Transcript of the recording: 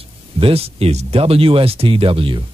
This is WSTW.